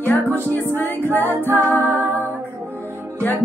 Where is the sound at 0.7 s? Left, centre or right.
Left.